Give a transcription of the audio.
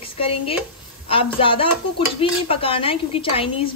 Mix करेंगे। आप ज़्यादा आपको कुछ भी नहीं पकाना है क्योंकि चाइनीज़।